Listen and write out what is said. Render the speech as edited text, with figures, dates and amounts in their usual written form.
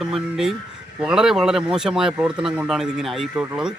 ഡിപ്പാർട്ട്മെൻറ്റിന്റെയും വളരെ വളരെ മോശമായ പ്രവർത്തനം കൊണ്ടാണ് ഇതിങ്ങനെ ആയിട്ടുള്ളത്.